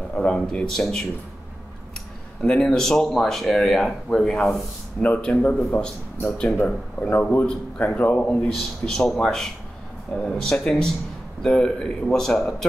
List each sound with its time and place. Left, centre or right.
0.1 s a man's voice: centre
2.4 s speech: centre
5.0 s a man's voice: left